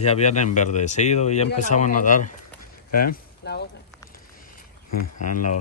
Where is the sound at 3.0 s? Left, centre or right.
Left.